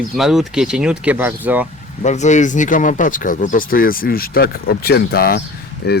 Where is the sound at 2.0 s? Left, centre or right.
Left.